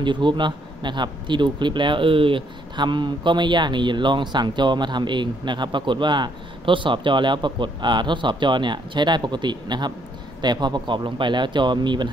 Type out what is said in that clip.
YouTube เนาะนะครับที่ดูคลิปแล้วทำก็ไม่ยากนี่ลองสั่งจอมาทำเองนะครับ ปรากฏว่าทดสอบจอแล้วปรากฏทดสอบจอเนี่ยใช้ได้ปกตินะครับ แต่พอประกอบลงไปแล้วจอมีปัญหา